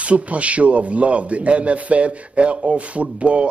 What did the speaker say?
Super show of love, the NFL, all football.